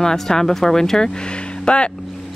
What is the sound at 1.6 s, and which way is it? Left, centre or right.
Speech, left.